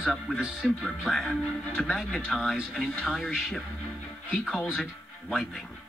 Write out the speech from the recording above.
Up with a simpler plan to magnetize an entire ship. He calls it wiping.